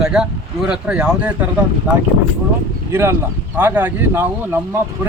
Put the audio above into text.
ಇವ್ರ ಹತ್ರ ಯಾವುದೇ ಥರದ ಡಾಕ್ಯುಮೆಂಟ್ಗಳು ಇರಲ್ಲ. ಹಾಗಾಗಿ ನಾವು ನಮ್ಮ.